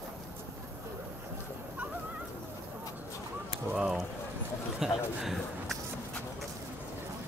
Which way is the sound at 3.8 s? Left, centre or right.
Centre.